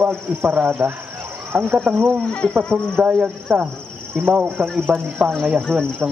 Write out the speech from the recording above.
Ag iparada. Ang katahom ipasundayag ta, imaw kang iban pa nga yahun kang